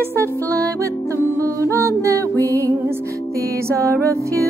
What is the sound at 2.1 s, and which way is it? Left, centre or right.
Music, left.